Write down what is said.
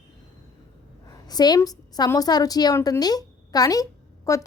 Same samosa రుచియే ఉంటుంది, కానీ కొత్త.